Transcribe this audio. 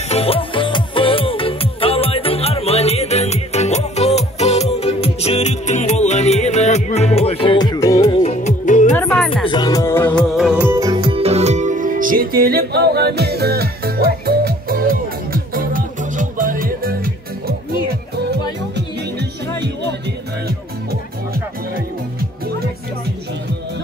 О-хо-хо, талайдың арманы едің, о-хо-хо, жүректің болған емі. Как вы себя чувствуете? Нормально. Жаным, жетелеп алға мені, о-хо-хо, тұратын жол бар еді. Нет, вдвоем не, втроем.